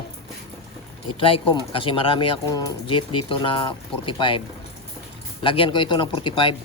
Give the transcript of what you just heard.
I-try ko kasi marami akong jet dito na 45. Lagyan ko ito ng 45.